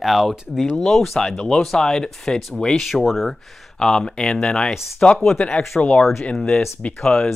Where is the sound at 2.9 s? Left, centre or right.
Centre.